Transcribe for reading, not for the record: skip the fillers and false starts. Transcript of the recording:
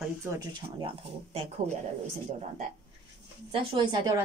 可以做制成两头带扣眼的柔性吊装带。再说一下吊装。